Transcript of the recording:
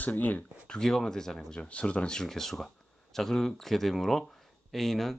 1 두 개가면 되잖아요. 그죠? 서로 다른 실근 개수가. 자, 그렇게 되므로 A는